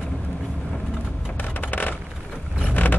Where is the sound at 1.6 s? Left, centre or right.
Left.